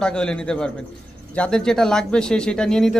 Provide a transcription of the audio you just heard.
টাকা হলে নিতে পারবেন। যাদের যেটা লাগবে সে সেটা নিয়ে নিতে।